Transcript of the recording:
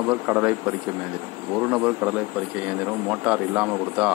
நபர் கடலை பறிக்கும் இயந்திரம். ஒரு நபர் கடலை பறிக்க இயந்திரம் மோட்டார் இல்லாமல் கொடுத்தா.